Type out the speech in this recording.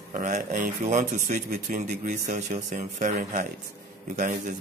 Alright, and if you want to switch between degrees Celsius and Fahrenheit, you can use this.